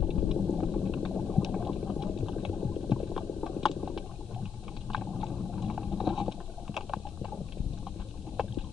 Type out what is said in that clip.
(no speech)